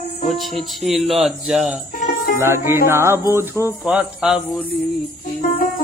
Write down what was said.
ও ছি ছি লজ্জা লাগে না বধূ কথা বলিতে।